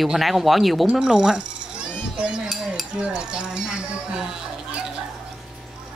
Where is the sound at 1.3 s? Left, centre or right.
Centre.